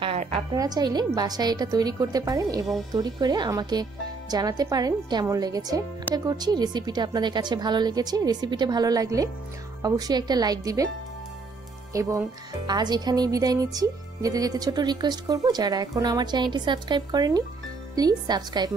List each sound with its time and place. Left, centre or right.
0.0 s speech: centre
11.9 s speech: centre